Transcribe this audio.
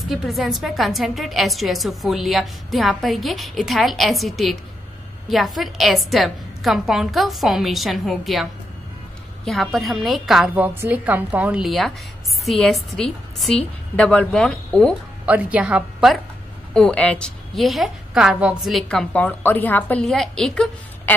की प्रेजेंस में concentrate H2SO4 लिया, तो यहाँ पर ये इथाइल एसीटेट या फिर एस्टर कंपाउंड का फॉर्मेशन हो गया। यहाँ पर हमने एक कार्बोक्सिलिक कंपाउंड लिया CH3C double bond O और यहाँ पर OH, ये है कार्बोक्सिलिक कंपाउंड। और यहाँ पर लिया एक